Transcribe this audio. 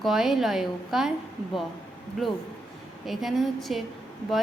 গয়ে লয়ে ওকার ব, গ্লোব। এখানে হচ্ছে।